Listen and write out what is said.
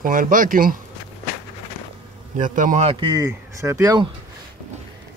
Con el vacuum. Ya estamos aquí seteados.